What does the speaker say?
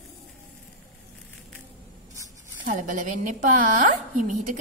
කලබල වෙන්න එපා. හිමිහිට.